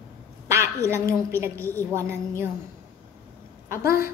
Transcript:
Tae lang yung pinag-iiwanan nyo. Aba,